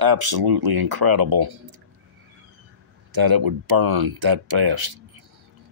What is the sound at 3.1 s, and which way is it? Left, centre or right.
Speech, right.